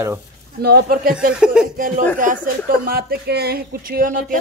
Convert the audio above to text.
No, porque es que lo que hace el tomate, que ese cuchillo no tiene.